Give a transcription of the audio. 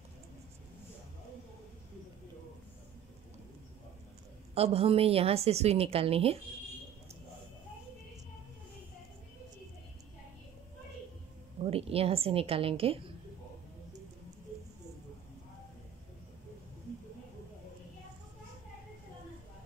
अब हमें यहाँ से सुई निकालनी है और यहाँ से निकालेंगे।